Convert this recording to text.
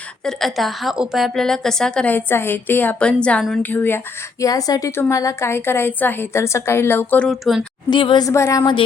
तर आता हा उपाय आपल्याला कसा करायचा आहे ते आपण जाणून घेऊया. यासाठी तुम्हाला काय करायचं आहे, तर सकाळी लवकर उठून दिवसभरामध्ये.